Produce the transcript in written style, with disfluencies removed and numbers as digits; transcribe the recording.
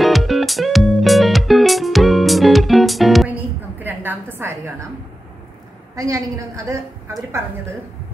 അപ്പോൾ ഇനി നമുക്ക് രണ്ടാമത്തെ സാരി കാണാം. അത് ഞാനിങ്ങനെ അത് അവർ പറഞ്ഞത്.